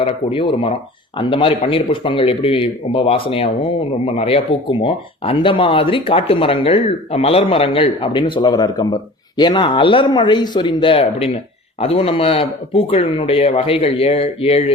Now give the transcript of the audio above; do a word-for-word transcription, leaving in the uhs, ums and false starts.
வளரக்கூடிய ஒரு மரம். அந்த மாதிரி பன்னீர் புஷ்பங்கள் எப்படி ரொம்ப வாசனையாகவும் ரொம்ப நிறைய பூக்குமோ அந்த மாதிரி காட்டு மரங்கள், மலர் மரங்கள் அப்படின்னு சொல்ல வர்றார் கம்பர். ஏன்னா அலர்மழை சொரிந்த அப்படின்னு, அதுவும் நம்ம பூக்களினுடைய வகைகள் ஏ ஏழு.